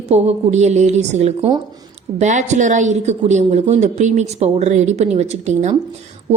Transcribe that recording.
போகக்கூடிய லேடிஸுகளுக்கும் பேச்சுலராக இருக்கக்கூடியவங்களுக்கும் இந்த premix powder ready பண்ணி வச்சுக்கிட்டிங்கன்னா.